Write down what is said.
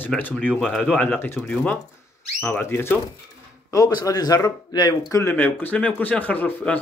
جمعتهم اليوم هادو، عاد لقيتهم اليوم مع بعضياتهم، او باش غادي نجرب لا يوكل لا ما يوكلش. لا ما يوكلش نخرجوا.